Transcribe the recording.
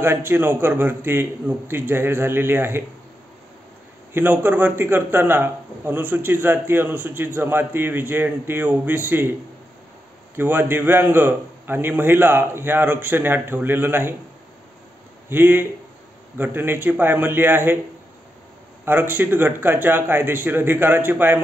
जागांची नोकर भरती नुकतीच जाहीर झालेली आहे. ही नोकर भरती करताना अनुसूचित जाती, अनुसूचित जमाती, VJNT, OBC किंवा दिव्यांग आणि महिला हे आरक्षण ह्यात ठेवलेलं नाही. ही घटनेची पायमल्ली आहे, आरक्षित घटकाच्या कायदेशीर अधिकाराची पायमल्ली.